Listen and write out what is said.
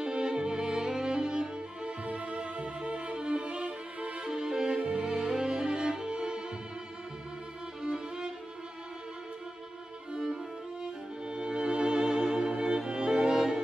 (no speech)